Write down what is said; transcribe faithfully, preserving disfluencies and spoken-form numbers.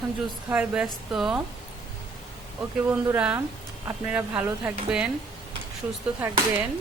Juice খাওয়ায় ব্যস্ত। ওকে বন্ধুরা, আপনারা ভালো থাকবেন, সুস্থ থাকবেন।